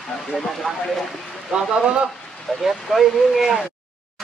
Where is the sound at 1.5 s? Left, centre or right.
Centre.